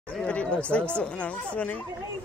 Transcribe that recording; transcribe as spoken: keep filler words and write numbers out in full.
But it looks like something else, doesn't it?